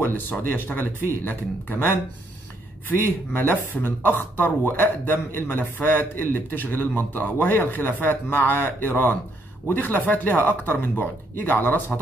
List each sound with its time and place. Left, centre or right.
0.0 s speech: left